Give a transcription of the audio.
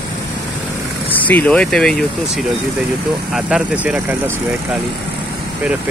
Siloé TV en YouTube, Siloé en YouTube, atardecer acá en la ciudad de Cali. Pero